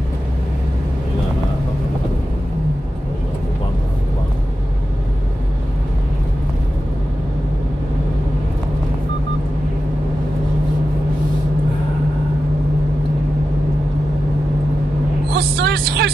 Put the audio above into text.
여기가 모방. 헛솔 솔.